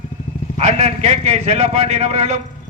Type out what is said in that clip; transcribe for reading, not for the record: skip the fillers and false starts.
அண்ணன் கே செல்லப்பாண்டியன் அவர்களும்.